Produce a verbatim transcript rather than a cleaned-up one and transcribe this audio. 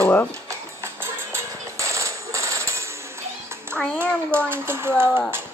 Up. I am going to blow up.